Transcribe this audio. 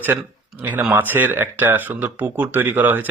এখানে মাছের একটা সুন্দর পুকুর তৈরি করা হয়েছে।